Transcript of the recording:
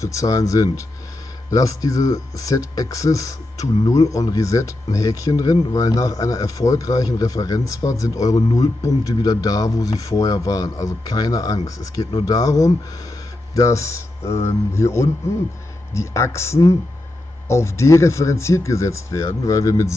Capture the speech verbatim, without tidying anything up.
Zu Zahlen sind. Lasst diese Set Axis to Null on Reset ein Häkchen drin, weil nach einer erfolgreichen Referenzfahrt sind eure Nullpunkte wieder da, wo sie vorher waren. Also keine Angst. Es geht nur darum, dass ähm, hier unten die Achsen auf dereferenziert gesetzt werden, weil wir mit